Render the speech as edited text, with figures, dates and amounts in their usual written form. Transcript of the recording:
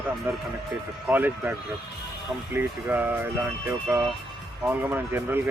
అందరు కనెక్ట్ అవుతారు. College backdrop కంప్లీట్గా ఎలా అంటే ఒక మామూలుగా మనం జనరల్గా.